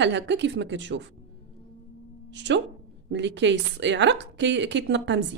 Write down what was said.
بحال هكا كيف ما كتشوف. شفتوا ملي كيعرق كيتنقى مزيان.